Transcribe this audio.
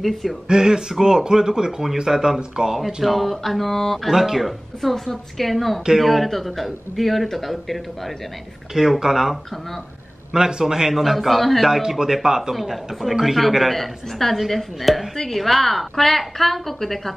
ですよ。すごい。これどこで購入されたんですか？小田急。そう、そっち系のディオールとか売ってるとこあるじゃないですか。京王かな。かな。まあなんかその辺のなんか大規模デパートみたいなところで繰り広げられたんですね。下地ですね。次はこれ、韓国で買っ